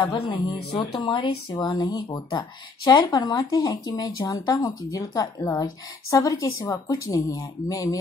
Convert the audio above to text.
सब्र नहीं सो तुम्हारे सिवा नहीं होता। शायर फरमाते हैं कि मैं जानता हूँ कि दिल का इलाज सब्र के सिवा कुछ नहीं है। मैं।